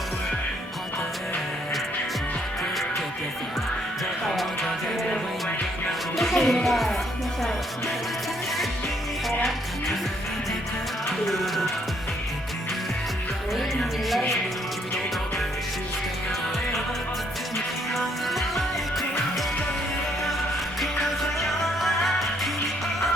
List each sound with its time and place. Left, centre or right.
6.1 s music: centre
11.3 s music: centre
14.1 s music: centre
17.9 s music: centre
21.8 s music: centre